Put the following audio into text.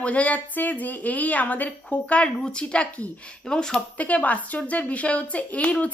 বোঝা যাচ্ছে যে এই আমাদের খোকার রুচিটা কি, এবং সবথেকে আশ্চর্যের বিষয় হচ্ছে এই রুচি।